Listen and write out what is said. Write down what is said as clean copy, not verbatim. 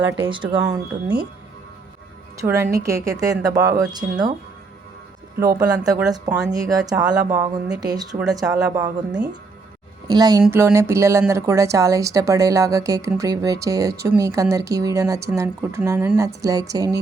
టేస్ట్గా ఉంటుంది. చూడండి, కేక్ అయితే ఎంత బాగా వచ్చిందో. లోపలంతా కూడా స్పాంజీగా చాలా బాగుంది, టేస్ట్ కూడా చాలా బాగుంది. ఇలా ఇంట్లోనే పిల్లలందరూ కూడా చాలా ఇష్టపడేలాగా కేక్ని ప్రిపేర్ చేయొచ్చు. మీకు అందరికీ ఈ వీడియో నచ్చింది అనుకుంటున్నానండి. నచ్చితే లైక్ చేయండి.